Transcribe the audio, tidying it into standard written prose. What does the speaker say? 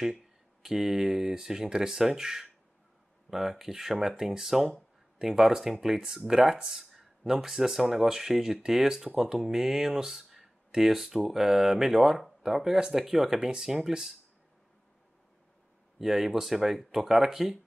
Que seja interessante, né? Que chame a atenção. Tem vários templates grátis. Não precisa ser um negócio cheio de texto. Quanto menos texto, melhor. Tá? Vou pegar esse daqui, ó, que é bem simples. E aí você vai tocar aqui.